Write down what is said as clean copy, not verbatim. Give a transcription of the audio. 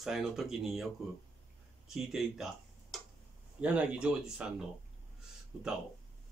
歳の時によく聴いていた柳ジョージさんの歌を。